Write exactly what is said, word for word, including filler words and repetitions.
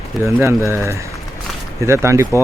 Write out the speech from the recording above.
இது வந்து அந்த இதை தாண்டி போக.